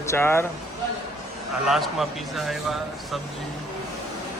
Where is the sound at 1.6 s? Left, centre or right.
Centre.